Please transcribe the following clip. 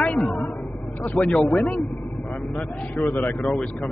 Just when you're winning? I'm not sure that I could always come.